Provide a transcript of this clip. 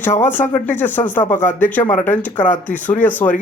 छावा संघटनेचे संस्थापक अध्यक्ष, मराठ्यांचे क्रांती सूर्य स्वर्गीय.